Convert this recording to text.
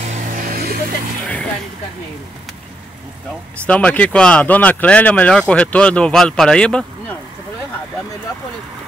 Tudo quanto é tipo de carne de carneiro. Então, Estamos aqui com a Dona Clélia, a melhor corretora do Vale do Paraíba. Não, você falou errado. É a melhor corretora.